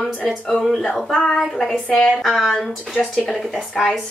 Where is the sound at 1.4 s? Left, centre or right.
Centre.